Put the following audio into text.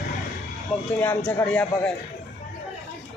मग तुम्ही आमच्याकडे या बघायला.